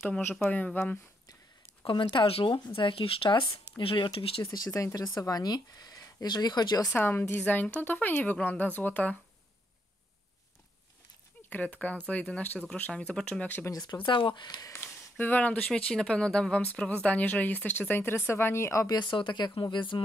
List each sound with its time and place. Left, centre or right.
0.4 s a woman's voice: centre
1.9 s speech: left
4.6 s speech: left
5.1 s speech: left
6.9 s a woman's voice: left
11.4 s speech: left
13.8 s speech: left
14.7 s speech: left; by 16.6 s centre
16.9 s a woman's voice: centre; by 18.9 s left
18.9 s speech: left